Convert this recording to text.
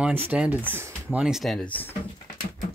Mining standards.